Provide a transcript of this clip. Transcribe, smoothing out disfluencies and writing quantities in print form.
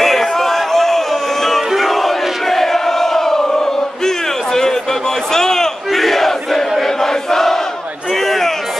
Wir sind Weltmeister! Wir sind Weltmeister! Wir